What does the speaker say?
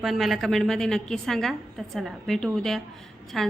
पण मला कमेंटमध्ये नक्की सांगा. तर चला, भेटू उद्या छान.